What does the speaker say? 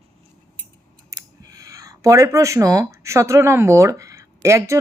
পরের প্রশ্ন 17 নম্বর, একজন